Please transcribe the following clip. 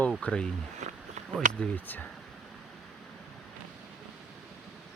Україні! Ось дивіться.